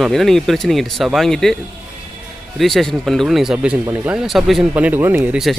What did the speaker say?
அப்படின்னா நீங்கள் பிரித்து நீங்கள் வாங்கிட்டு ரிஜிஸ்ட்ரேஷன் பண்ணிட்டு கூட நீங்கள் சப்டிவிஷன் பண்ணிக்கலாம். இல்லை சப்டிவிஷன் பண்ணிவிட்டு கூட நீங்கள் ரிஜிஸ்ட்ரேஷன்.